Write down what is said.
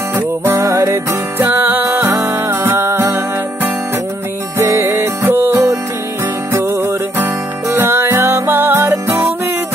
তোমার বিচার। তুমি যে ক্ষতি করলাই আমার, তুমি।